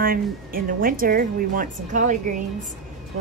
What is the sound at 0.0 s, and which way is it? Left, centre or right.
A woman's voice, right.